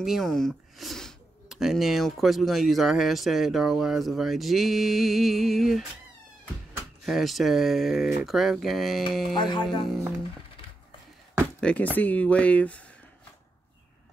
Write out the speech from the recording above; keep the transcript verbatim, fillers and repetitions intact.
Boom. And then, of course, we're gonna use our hashtag Dollwives of I G. Hashtag craft game. They can see you wave.